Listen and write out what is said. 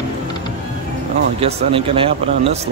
Well, I guess that ain't gonna happen on this